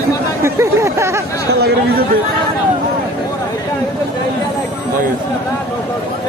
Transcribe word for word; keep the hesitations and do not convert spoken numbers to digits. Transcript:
শালা করে।